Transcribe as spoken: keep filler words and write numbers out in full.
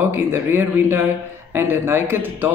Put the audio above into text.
In the rear window and a naked dog.